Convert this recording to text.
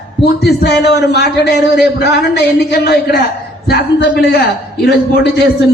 పూర్తి స్థాయిలో వారు మాట్లాడారు. రేపు రానున్న ఎన్నికల్లో ఇక్కడ శాసనసభ్యులుగా ఈరోజు పోటీ చేస్తున్నారు.